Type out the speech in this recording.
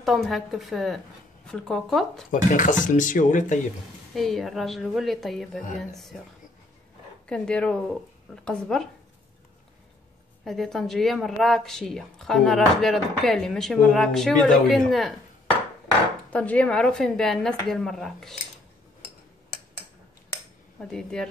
نحطهم هكا في الكوكوط. ولكن خاص المسيو هو اللي يطيبها. هي الراجل هو اللي يطيبها bien sûr. كنديروا القزبر، هذه طنجيه مراكشيه، واخا أنا راجلي راه دكالي ماشي مراكشي، ولكن طنجيه معروفين بها الناس ديال مراكش. غادي يدير.